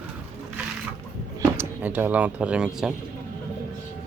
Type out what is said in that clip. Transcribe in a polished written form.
এটা হলো আমার থরের মিক্সচার।